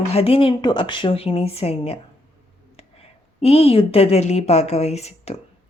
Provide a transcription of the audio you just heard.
18 ಅಕ್ಷೋಹಿಣಿ ಸೈನ್ಯ ಈ ಯುದ್ಧದಲ್ಲಿ ಭಾಗವಹಿಸಿತ್ತು.